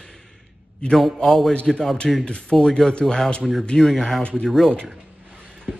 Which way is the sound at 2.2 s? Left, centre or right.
Left.